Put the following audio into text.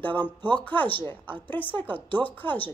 Da vam pokaže, ali pre svega dokaže.